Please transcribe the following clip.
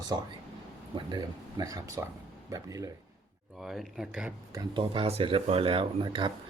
สอยเหมือนเดิมนะครับสอยแบบนี้เลย ร้อยนะครับ การต่อผ้าเสร็จเรียบร้อยแล้วนะครับ